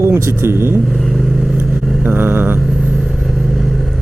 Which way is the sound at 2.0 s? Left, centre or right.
Right.